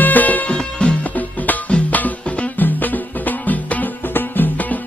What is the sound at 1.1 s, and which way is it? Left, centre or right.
Music, left.